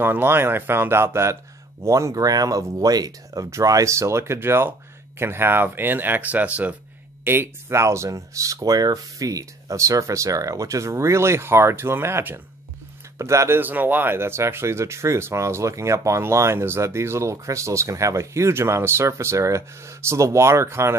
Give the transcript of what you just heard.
Online, I found out that 1 gram of weight of dry silica gel can have in excess of 8,000 square feet of surface area, which is really hard to imagine. But that isn't a lie. That's actually the truth. When I was looking up online, is that these little crystals can have a huge amount of surface area, so the water kind